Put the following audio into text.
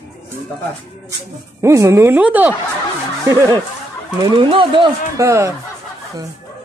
Punta ka. Uy, nanonood oh. Nanonood oh.